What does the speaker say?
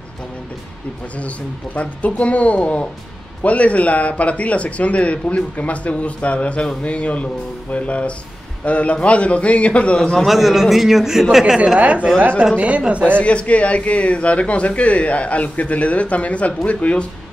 Exactamente. Y pues eso es importante. ¿Tú cómo, cuál es para ti la sección de público que más te gusta? Ya sea los niños, las mamás de los niños, las mamás de los niños. Sí, porque se da también, o sea. Pues sí, es que hay que saber reconocer que a los que te le debes también es al público. Ellos